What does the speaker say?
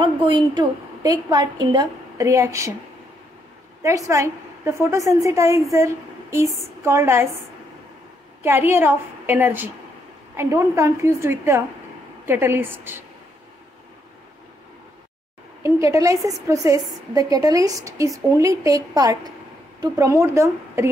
Not going to take part in the reaction. That's why the photosensitiser is called as carrier of energy, and don't confuse with the catalyst. In catalysis process, the catalyst is only take part to promote the